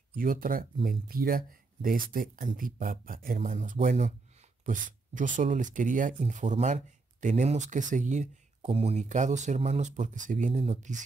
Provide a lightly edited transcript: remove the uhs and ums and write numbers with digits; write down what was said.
Y otra mentira de este antipapa, hermanos. Bueno, pues yo solo les quería informar, tenemos que seguir comunicados, hermanos, porque se vienen noticias.